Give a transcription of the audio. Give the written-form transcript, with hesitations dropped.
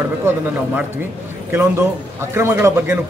ಮಾಡಬೇಕು, ಅದನ್ನು ನಾವು ಮಾಡ್ತೀವಿ. ಕೆಲವೊಂದು ಅಕ್ರಮಗಳ ಬಗ್ಗೆನೂ.